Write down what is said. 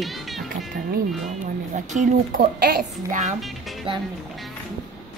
הקטרים, הוא נראה כאילו הוא כועס גם. גם.